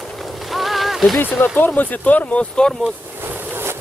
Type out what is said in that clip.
Не бійся, на тормозі, тормоз, тормоз.